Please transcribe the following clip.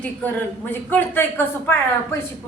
ती करल म्हणजे कळतंय कसं पैसे.